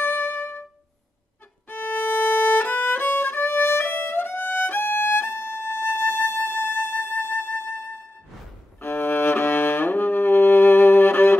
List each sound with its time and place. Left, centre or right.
0.0 s music: left
1.7 s violin: left
8.8 s music: left